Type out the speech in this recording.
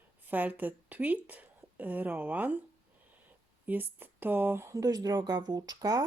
Felted Tweed Rowan. Jest to dość droga włóczka.